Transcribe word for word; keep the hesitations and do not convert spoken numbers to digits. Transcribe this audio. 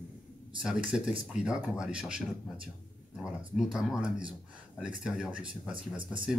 C'est avec cet esprit-là qu'on va aller chercher notre maintien. Voilà, notamment à la maison. À l'extérieur, je ne sais pas ce qui va se passer.